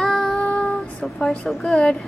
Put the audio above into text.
So far so good.